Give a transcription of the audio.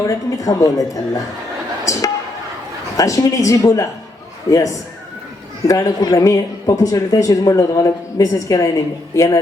एवढ्यात मी थांबवलंय त्यांना. अश्विनीजी बोला. यस, गाणं कुठलं? मी पप्पू शेट्टी त्याशीच म्हणलं होतं, मला मेसेज केलाय नाही येणार.